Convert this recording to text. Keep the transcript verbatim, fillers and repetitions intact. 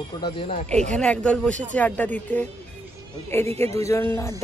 এইখানে একদল বসেছে আড্ডা দিতে, এদিকে দুজন আড্ডা।